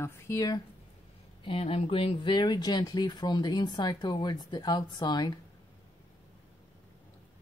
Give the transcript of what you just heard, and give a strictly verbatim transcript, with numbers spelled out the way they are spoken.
Here, and I'm going very gently from the inside towards the outside.